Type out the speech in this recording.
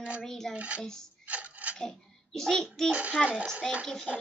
Gonna reload this. Okay, you see these pallets, they give you